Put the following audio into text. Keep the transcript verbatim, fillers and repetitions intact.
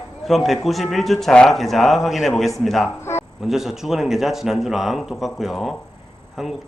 그럼 백구십일 주차 계좌 확인해 보겠습니다. 먼저 저축은행 계좌 지난주랑 똑같고요. 한국.